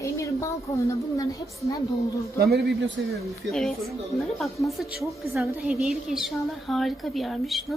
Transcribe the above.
Emir'in balkonuna bunların hepsinden doldurdu. Ben böyle biblo seviyorum. Fiyatını sorayım da alalım. Evet, bunlara bakması çok güzel. Burada hediyelik eşyalar harika bir yermiş.